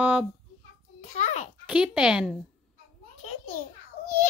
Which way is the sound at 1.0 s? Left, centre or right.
Left.